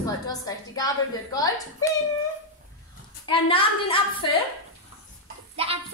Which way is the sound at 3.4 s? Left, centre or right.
Centre.